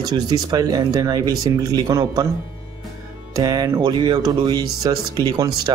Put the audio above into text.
Choose this file and then I will simply click on open. Then all you have to do is just click on start.